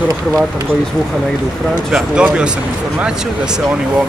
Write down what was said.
Hrvata koji iz Wuhana idu u Francusku. Da, dobio sam informaciju da se oni u ovom